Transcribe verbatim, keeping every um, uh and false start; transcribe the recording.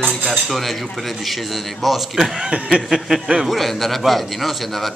Di cartone giù per le discese nei boschi, oppure andare a piedi, no? Si andava a